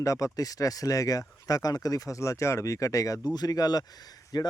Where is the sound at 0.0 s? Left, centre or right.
Left.